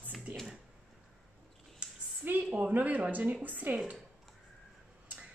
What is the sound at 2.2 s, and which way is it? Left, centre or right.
A woman's voice, right.